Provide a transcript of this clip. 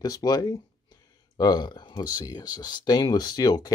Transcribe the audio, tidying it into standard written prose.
display. Let's see, it's a stainless steel